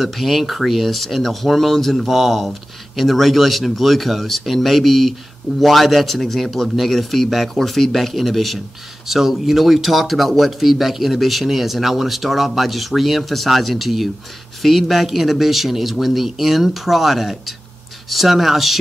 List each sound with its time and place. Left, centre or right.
0.0 s speech: centre